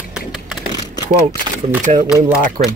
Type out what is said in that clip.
Quote from Lieutenant William Lochran.